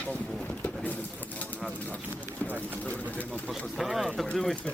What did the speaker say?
Був Рівненському авангарді нашому 96 рік. Так дивись.